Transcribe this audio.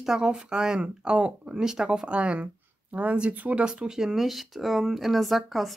Darauf rein, nicht darauf ein. Ja, sieh zu, dass du hier nicht in eine Sackgasse